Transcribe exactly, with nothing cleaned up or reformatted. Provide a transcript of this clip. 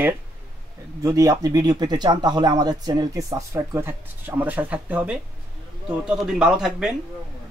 যদি আপনি ভিডিও পেতে চান তাহলে আমাদের চ্যানেলকে সাবস্ক্রাইব করে থাকতে, আমাদের সাথে থাকতে হবে। তো ততদিন ভালো থাকবেন।